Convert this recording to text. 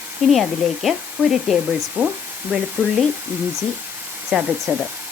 ഇനി അതിലേക്ക് 1 table spoon വെളുത്തുള്ളി ഇഞ്ചി ചതച്ചത്.